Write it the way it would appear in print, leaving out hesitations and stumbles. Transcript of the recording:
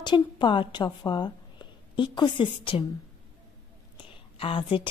Important part of our ecosystem as it